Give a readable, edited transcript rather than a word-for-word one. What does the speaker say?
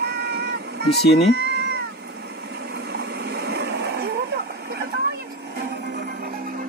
Di sini.